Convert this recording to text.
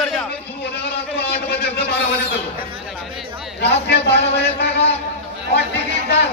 शुरू हो जाएगा रात को 8 बजे से 12 बजे तक, रात के 12 बजे तक। और टिकट दर।